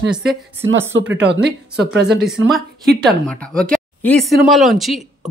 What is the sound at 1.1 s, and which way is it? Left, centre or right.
Speech, right.